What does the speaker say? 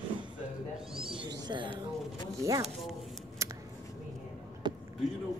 So, yeah. Do you know?